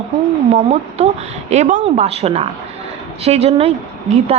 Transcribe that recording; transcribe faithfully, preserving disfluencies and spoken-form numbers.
মমত্ব এবং বাসনা। সেই জন্যই গীতা।